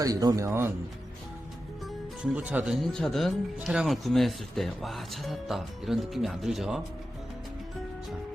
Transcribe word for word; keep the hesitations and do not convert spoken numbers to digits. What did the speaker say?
이러면 중고차든 신차든 차량을 구매했을 때 와, 차 샀다 이런 느낌이 안 들죠. 자.